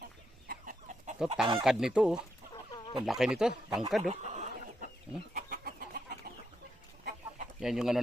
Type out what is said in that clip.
Ito, tangkad nito oh. Ito, laki nito, tangkad oh. Yan yung ano.